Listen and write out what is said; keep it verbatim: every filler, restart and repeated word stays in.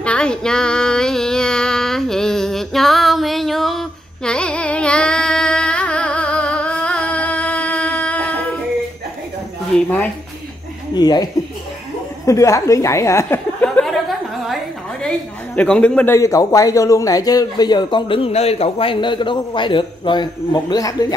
Gì Mai? Gì vậy? Đứa hát đứa nhảy hả? Đâu có, đâu có, ngồi ngồi ngồi đi, ngồi. Rồi con đứng bên đây cậu quay cho luôn này chứ bây giờ con đứng nơi cậu quay nơi đâu có quay được. Rồi một đứa hát đứa nhảy.